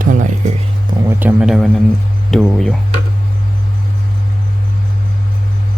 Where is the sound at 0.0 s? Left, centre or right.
Right.